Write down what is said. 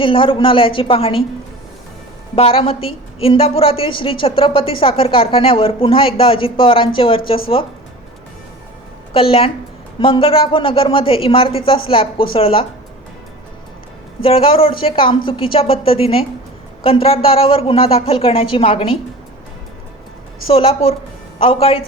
जिल्हा रुग्णालयाची पाहणी. बारामती, इंदापुरातील श्री छत्रपती साखर कारखान्यावर पुन्हा एकदा अजित पवारांचे वर्चस्व. कल्याण, मंगलराघव नगरमध्ये इमारतीचा स्लॅब कोसळला. जळगाव रोडचे काम चुकीच्या पद्धतीने, कंत्राटदारावर गुन्हा दाखल करण्याची मागणी. सोलापूर, अवकाळीचा.